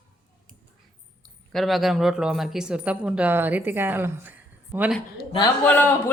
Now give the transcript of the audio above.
ગરમા ગરમ રોટલો અમારે કિશોર તપુન રીતિકા, મને નામ બોલાવો.